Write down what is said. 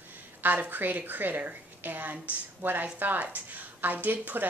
out of Create a Critter, and what I thought, I did put